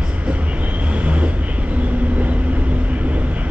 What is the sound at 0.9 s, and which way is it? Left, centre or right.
Vehicle, right.